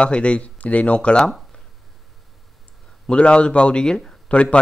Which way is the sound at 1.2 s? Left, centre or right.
Centre.